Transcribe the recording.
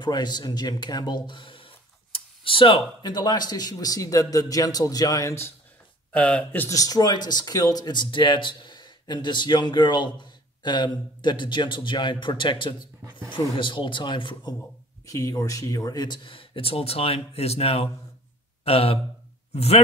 Price and Jim Campbell. So, in the last issue, we see that the Gentle Giant is destroyed, is killed, it's dead. And this young girl that the Gentle Giant protected through his whole time, for, well, he or she or it, its whole time is now very